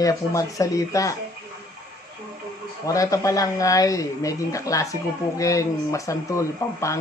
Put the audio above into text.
Ya pu magsalita. O reta palang ay, meging kaklase ku pu keng Masantol, Pampanga.